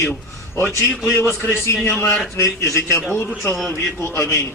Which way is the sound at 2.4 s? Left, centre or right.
Left.